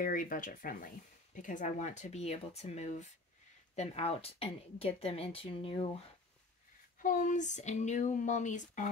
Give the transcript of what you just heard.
Very budget friendly because I want to be able to move them out and get them into new homes and new mummies.